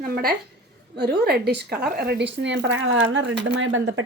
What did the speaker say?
നമ്മുടെ ഒരു reddish colour. Reddish എന്ന് ഞാൻ പറയാനുള്ള കാരണം റെഡുമായി ബന്ധപ്പെട്ട.